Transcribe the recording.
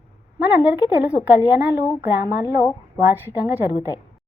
మనందరికీ తెలుసు, కళ్యాణాలు గ్రామాల్లో వార్షికంగా జరుగుతాయి.